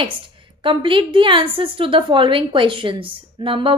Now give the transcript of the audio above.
Next, complete the answers to the following questions. Number